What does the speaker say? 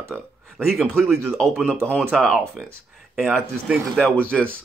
Like, he completely just opened up the whole entire offense. And I just think that that was just